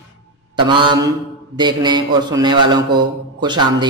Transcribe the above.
तमाम देखने और सुनने वालों को खुश आमदीद।